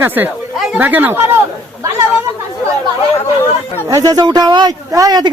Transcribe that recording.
আছে, ব্যাগে নাও। এই যে উঠাও, এই এদিকে।